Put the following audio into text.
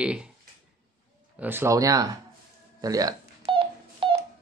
Slow-nya. Kita lihat.